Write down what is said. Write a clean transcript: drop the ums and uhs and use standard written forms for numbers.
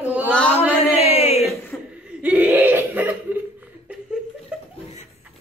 Lemonade.